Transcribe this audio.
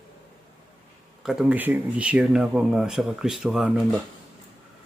Katong gi-share na ako nga sa kakristohanon ba.